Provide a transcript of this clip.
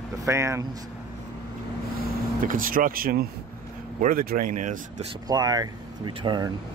The fans, the construction, where the drain is, the supply, the return.